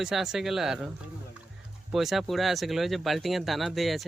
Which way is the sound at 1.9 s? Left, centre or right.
Centre.